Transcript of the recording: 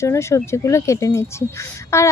জন্য সবজিগুলো কেটে নিচ্ছি। আর।